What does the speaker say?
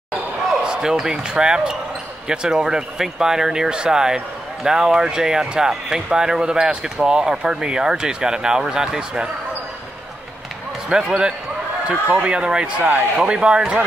Still being trapped. Gets it over to Finkbeiner near side. Now RJ on top. Finkbeiner with a basketball. Or pardon me, RJ's got it now. Rosante Smith. Smith with it to Kobe on the right side. Kobe Barnes with